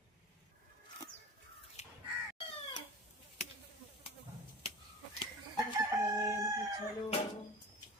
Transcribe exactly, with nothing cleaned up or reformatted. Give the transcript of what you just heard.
കുളിച്ചാലോ?